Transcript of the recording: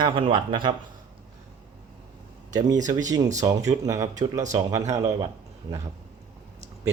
5,000 วัตต์นะครับ จะมี switching 2 ชุดนะครับ ชุดละ 2,500 วัตต์นะครับ